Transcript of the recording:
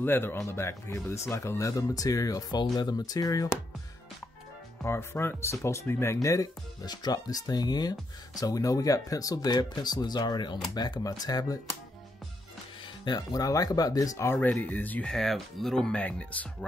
Leather on the back of here, but it's like a leather material, a faux leather material. Hard front, supposed to be magnetic. Let's drop this thing in. So we know we got pencil there. Pencil is already on the back of my tablet. Now, what I like about this already is you have little magnets.